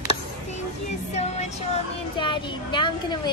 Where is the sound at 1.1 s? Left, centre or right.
Left.